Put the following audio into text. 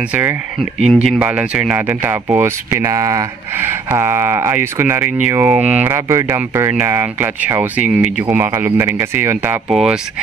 Engine balancer natin. Tapos ayos ko na rin yung rubber damper ng clutch housing. Medyo kumakalog na rin kasi yun. Tapos